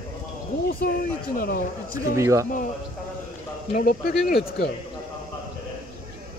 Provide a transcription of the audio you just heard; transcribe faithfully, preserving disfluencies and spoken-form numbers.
ごさんいちなら一番首がまあろっぴゃくえんぐらいつくやろ。